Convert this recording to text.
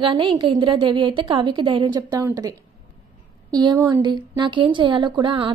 కానీ ఇంకా ఇందిరాదేవి అయితే కావ్యకి ధైర్యం చెప్తా ఉంటుంది. ఏమో అండి, నాకేం చేయాలో కూడా.